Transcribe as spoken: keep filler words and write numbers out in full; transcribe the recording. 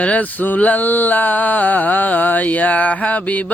রাসূলুল্লাহ, ইয়া Habib.